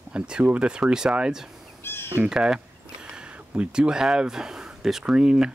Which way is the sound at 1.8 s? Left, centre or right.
Left.